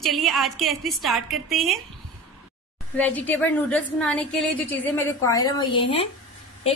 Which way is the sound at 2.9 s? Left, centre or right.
Centre.